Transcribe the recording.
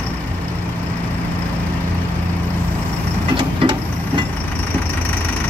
(no speech)